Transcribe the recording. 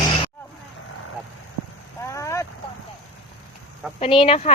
วันนี้นะคะ